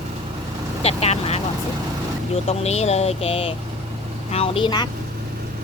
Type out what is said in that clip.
จัดการหมาก่อนสิ อยู่ตรงนี้เลยแก เห่าดีนัก